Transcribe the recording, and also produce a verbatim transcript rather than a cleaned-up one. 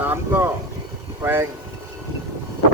ามก็แปลง